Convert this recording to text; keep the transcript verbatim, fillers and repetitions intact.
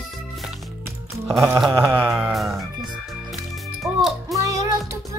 O, ma hai rotto.